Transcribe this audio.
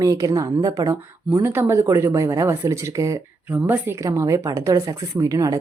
இயக்கியிருந்த அந்த படம் 350 கோடி ரூபாய் வரை வசூலிச்சிருக்கு. ரொம்ப சீக்கிரமாவே படத்தோட சக்சஸ் மீட்டும் நடக்கும்.